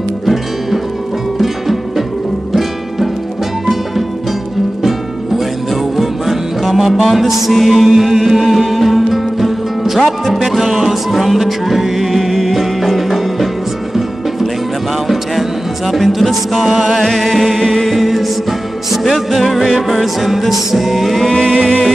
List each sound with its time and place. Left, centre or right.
1.4 s music: centre
5.7 s music: centre
15.9 s music: centre
17.5 s music: centre
21.2 s music: centre